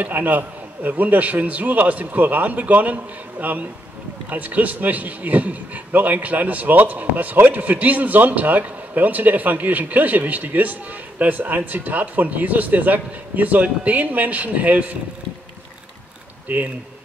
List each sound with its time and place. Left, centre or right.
0.0 s a man's voice: right
16.4 s speech: right